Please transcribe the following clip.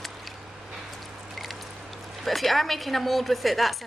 But if you are making a mould with it, that's